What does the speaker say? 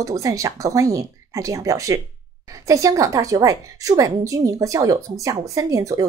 度赞赏和欢迎。他这样表示。在香港大学外，数百名居民和校友从下午3点左右。